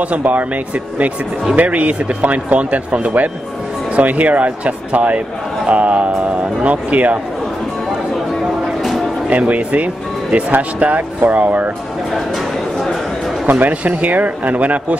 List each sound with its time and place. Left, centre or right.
0.2 s speech: right
1.6 s speech: right
9.4 s speech: right
13.5 s speech: right